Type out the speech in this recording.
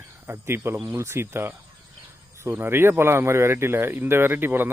அத்திப்பழம், முல்சீத்தா. ஸோ நிறைய பழம் அது மாதிரி வெரைட்டியில் இந்த வெரைட்டி பழம்.